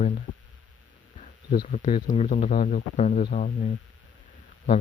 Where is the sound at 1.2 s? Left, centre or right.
Left.